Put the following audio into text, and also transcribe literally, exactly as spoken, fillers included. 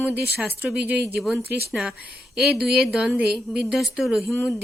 শাস্ত্রবিজয়ী জীবন তৃষ্ণা, এ দুইয়ের দ্বন্দ্বে বিধ্বস্ত রহিমুদ্দিন।